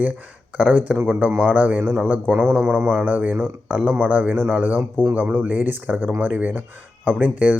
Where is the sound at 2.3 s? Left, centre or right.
Right.